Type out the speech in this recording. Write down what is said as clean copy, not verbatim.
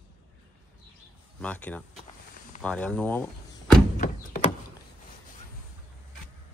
Macchina pari al nuovo.